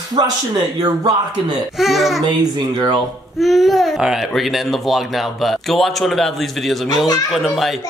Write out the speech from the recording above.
Crushing it. You're rocking it. You're amazing, girl. All right, we're gonna end the vlog now, but go watch one of Adley's videos. I'm gonna link one of my